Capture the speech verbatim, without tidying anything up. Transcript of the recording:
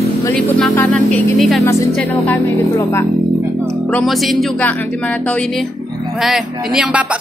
Meliput makanan kayak gini kan masukin channel kami gitu loh, Pak. Promosiin juga, nanti mana tahu ini. Eh, ini yang Bapak.